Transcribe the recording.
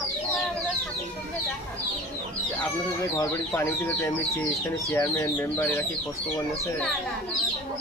সবসময় আমাদের সাথে সঙ্গে দেখা। আপনাদের যে ঘর বাড়ির পানি উঠে যেতে এমনি স্থানীয় চেয়ারম্যান, মেম্বার এরা কি খোঁজ খবর নিয়েছে? না না না।